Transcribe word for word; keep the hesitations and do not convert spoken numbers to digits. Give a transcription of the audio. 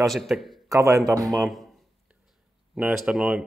Sitten kaventamaan näistä noin.